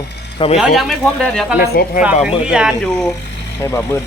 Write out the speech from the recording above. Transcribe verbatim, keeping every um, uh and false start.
ถ้าไม่ครบ เดี๋ยวยังไม่ครบเลยเดี๋ยวกำลัง ไม่ครบให้ ฝาก บ่าวมืด ถึงพี่ยานอยู่ ให้บ่าวมืด